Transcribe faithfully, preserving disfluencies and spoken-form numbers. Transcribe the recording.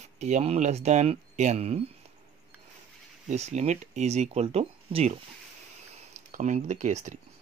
M less than n, this limit is equal to zero. Coming to the case three.